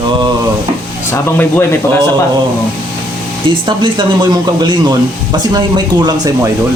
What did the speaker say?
So, Sa habang may buhay, may pag-asa pa. Oo. I-establish lang nimo imong kaugalingon, basig na may kulang sa imo, idol.